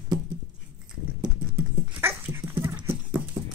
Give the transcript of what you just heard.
(no speech)